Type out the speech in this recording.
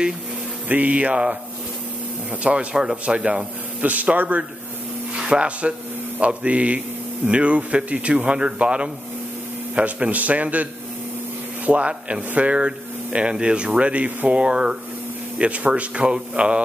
It's always hard upside down. The starboard facet of the new 5200 bottom has been sanded flat and faired and is ready for its first coat